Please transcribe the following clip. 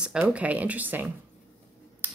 Okay, interesting.